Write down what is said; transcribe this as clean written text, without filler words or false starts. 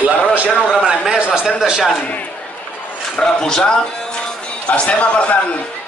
L'arròs ja no el remenem més, l'estem deixant reposar. Estem apartant.